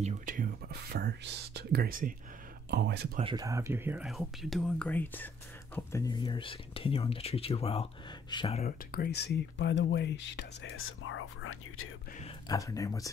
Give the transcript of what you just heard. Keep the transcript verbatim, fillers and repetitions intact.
YouTube first. Gracie, always a pleasure to have you here. I hope you're doing great. Hope the new year's continuing to treat you well. Shout out to Gracie, by the way, she does A S M R over on YouTube, as her name would